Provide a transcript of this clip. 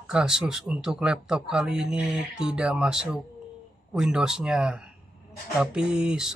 Kasus untuk laptop kali ini tidak masuk Windows-nya, tapi.